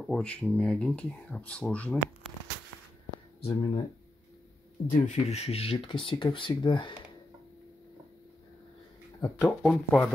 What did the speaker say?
Очень мягенький, обслуженный. Замена демпфирующей жидкости, как всегда. А то он падал.